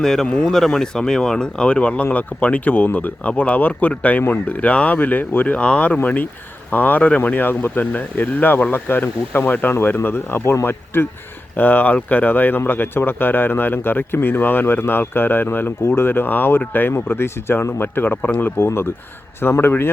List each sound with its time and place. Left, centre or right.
0.0 s speech: centre; by 19.9 s left